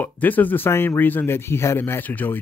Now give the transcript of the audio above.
This is the same reason that he had a match with Joey.